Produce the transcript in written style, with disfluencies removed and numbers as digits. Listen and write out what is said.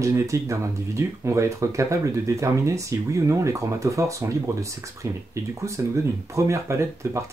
Génétique d'un individu, on va être capable de déterminer si oui ou non les chromatophores sont libres de s'exprimer. Et du coup, ça nous donne une première palette de